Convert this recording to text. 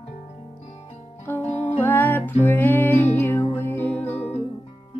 Oh, I pray you will.